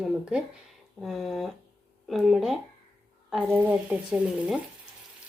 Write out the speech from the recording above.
നമുക്ക് നമ്മുടെ അരവ് പുരട്ടിച്ച മീൻ.